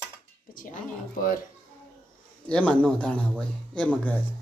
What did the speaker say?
પછી આની ઉપર એમાં નો ધાણા હોય, એમાં.